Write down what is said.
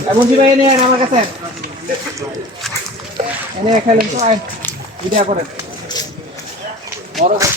মুন্সি ভাই, এনে আন আমার কাছে, এনে খেলেন তো, আয় ভিডিও করেন।